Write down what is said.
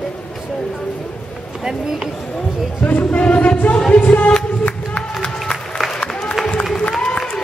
Ben büyük Çocuklarımıza çok güçlü alkış.